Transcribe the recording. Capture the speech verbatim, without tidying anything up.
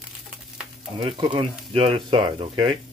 I'm gonna cook on the other side, okay?